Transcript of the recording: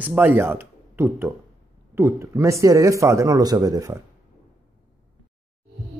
Sbagliato, tutto, tutto. Il mestiere che fate non lo sapete fare.